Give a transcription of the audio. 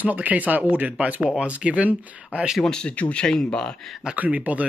It's not the case I ordered, but it's what I was given. I actually wanted a dual chamber and I couldn't be bothered.